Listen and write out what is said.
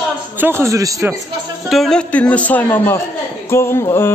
Çox üzr istəyirəm. Dövlət dilini saymamaq,